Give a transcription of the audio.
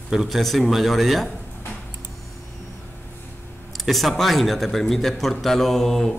Pero ustedes son mayores ya. Esa página te permite exportar los